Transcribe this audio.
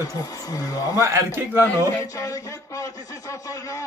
Çok pis vuruyor ama erkek lan o. Erkek. Hareket Partisi saflarına.